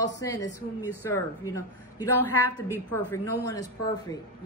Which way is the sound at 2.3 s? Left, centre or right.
Left.